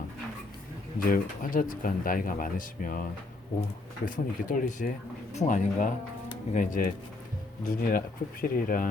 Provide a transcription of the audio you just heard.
이제 환자가 나이가 많으시면 오, 왜 손이 이렇게 떨리지? 풍 아닌가? 그러니까 이제 눈이랑 pupil이랑.